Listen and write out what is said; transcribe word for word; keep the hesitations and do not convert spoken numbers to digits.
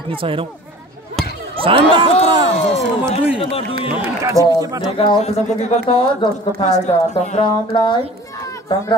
छ हेरौँ। शानदार प्रहार जर्सी नम्बर दुई नवीन काजी पुगेको छ, जसको फाइदा तङ्ग्रामलाई।